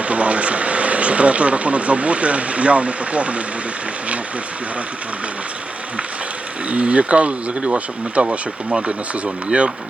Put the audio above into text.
Готувалися. Що треба той рахунок забути, явно такого не буде тут. Воно, в принципі, гра підтвердилася. І яка взагалі ваша мета вашої команди на сезон? Є